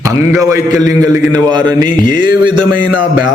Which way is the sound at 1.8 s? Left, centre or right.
Left.